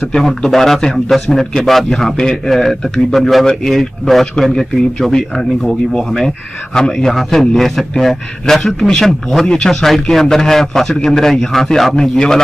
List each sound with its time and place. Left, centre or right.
0.1 s a man's voice: centre
6.2 s a man's voice: centre